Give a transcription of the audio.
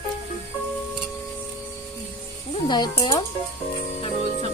Ano, diet pa yan? Sa.